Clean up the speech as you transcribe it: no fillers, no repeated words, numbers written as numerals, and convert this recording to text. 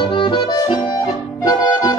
(no speech)